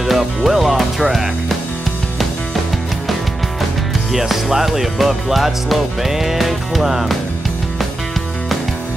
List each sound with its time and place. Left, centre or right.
0.0 s speech: centre
4.1 s speech: centre